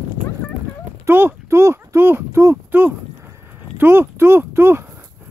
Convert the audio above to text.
Tu, tu, tu, tu, tu. Tu, tu, tu.